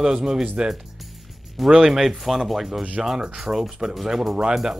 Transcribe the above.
Those movies that really made fun of like those genre tropes, but it was able to ride that